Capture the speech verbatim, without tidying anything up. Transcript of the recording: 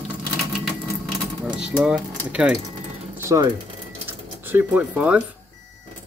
Run it slower. Okay, so two point five.